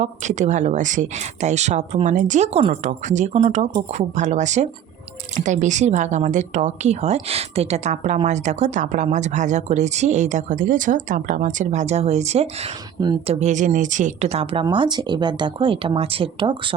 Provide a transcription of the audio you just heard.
টক খেতে ভালোবাসে, তাই সব মানে যে কোনো টক ও খুব ভালোবাসে, তাই বেশিরভাগ আমাদের টকই হয়। তো এটা তাপড়া মাছ দেখো, তাপড়া মাছ ভাজা করেছি। এই দেখো, দেখেছো তাপড়া মাছের ভাজা হয়েছে। তো ভেজে নিয়েছি একটু তাপড়া মাছ। এবার দেখো এটা মাছের টক।